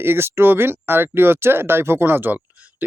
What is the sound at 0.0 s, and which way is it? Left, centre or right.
Speech, right.